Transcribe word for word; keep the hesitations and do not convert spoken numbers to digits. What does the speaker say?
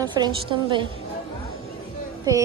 Na frente também.